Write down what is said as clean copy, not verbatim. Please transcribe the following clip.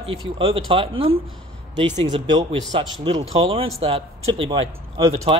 If you over tighten them, these things are built with such little tolerance that simply by over tightening